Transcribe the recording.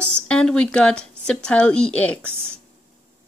And we got Sceptile EX.